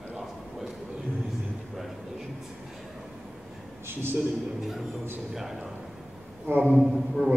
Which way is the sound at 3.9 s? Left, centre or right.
Right.